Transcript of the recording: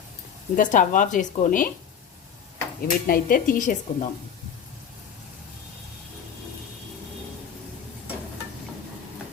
ఇంకా stove off చేసుకొని వీటిని అయితే తీసేసుకుందాం.